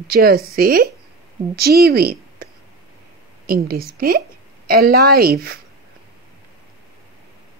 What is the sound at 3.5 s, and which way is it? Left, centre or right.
A woman's voice, right.